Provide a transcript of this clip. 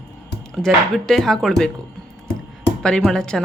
ಜಜ್ಜಿಬಿಟ್ಟೆ ಹಾಕ್ಕೊಳ್ಬೇಕು, ಪರಿಮಳ ಚೆನ್ನಾಗಿ.